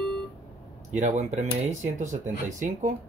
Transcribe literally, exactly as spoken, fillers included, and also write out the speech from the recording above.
Y era buen premio ahí, ciento setenta y cinco.